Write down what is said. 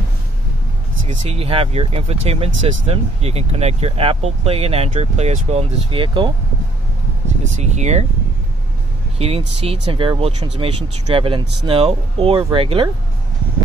As you can see, you have your infotainment system. You can connect your Apple Play and Android Play as well in this vehicle. As you can see here, heating seats and variable transmission to drive it in snow or regular.